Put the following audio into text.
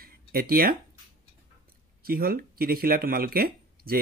এতিয়া কি হ'ল, কি দেখিলা তোমালোকে? যে